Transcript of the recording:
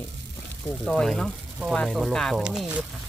ปลูกต่ออีกเนาะ เพราะว่าต้นกล้าเพิ่นมีอยู่ค่ะ